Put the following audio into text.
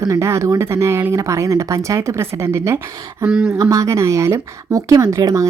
അതുകൊണ്ട് തന്നെ അയാളിങ്ങനെ പറയുന്നുണ്ട്, പഞ്ചായത്ത് പ്രസിഡന്റിന്റെ മകനായാലും മുഖ്യമന്ത്രിയുടെ മകനായാലും.